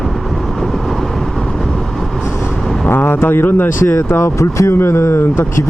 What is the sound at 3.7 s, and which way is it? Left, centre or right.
Speech, left.